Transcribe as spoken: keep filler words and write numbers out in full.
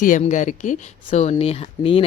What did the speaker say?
CM గారికి. So నే నేను.